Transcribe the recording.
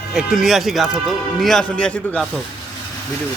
একটু নিয়ে আসি গাছ হতো, নিয়ে আসো, নিয়ে আসি একটু গাছ হোক ভিডিও।